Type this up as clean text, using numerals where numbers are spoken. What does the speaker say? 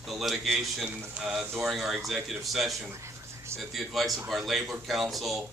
The litigation during our executive session at the advice of our labor counsel.